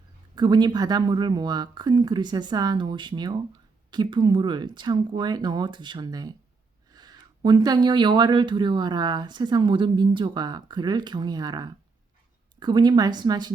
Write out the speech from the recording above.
그분이 바닷물을 모아 큰 그릇에 쌓아 놓으시며 깊은 물을 창고에 넣어 두셨네. 온 땅이여 여호와를 두려워하라. 세상 모든 민족아 그를 경외하라. 그분이 말씀하신.